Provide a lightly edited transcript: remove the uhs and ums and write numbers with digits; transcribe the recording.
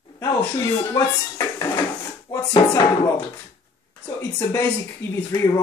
Now I'll show you what's inside the robot. So it's a basic EV3